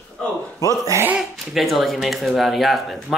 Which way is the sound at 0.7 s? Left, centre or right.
Right.